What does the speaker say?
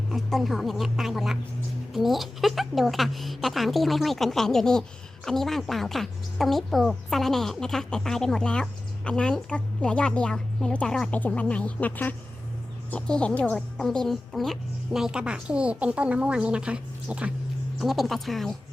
ต้นหอมอย่างเงี้ยตายหมดละ อันนี้ ดูค่ะ กระถางที่ห้อยๆแขวนๆอยู่นี่ อันนี้ว่างเปล่าค่ะ ตรงนี้ปลูกสะระแหน่นะคะ แต่ตายไปหมดแล้ว อันนั้นก็เหลือยอดเดียว ไม่รู้จะรอดไปถึงวันไหนนะคะ เนี่ยที่เห็นอยู่ตรงดินตรงเนี้ยในกระบะที่เป็นต้นมะม่วงนี่นะคะนี่ค่ะ อันนี้เป็นกระชาย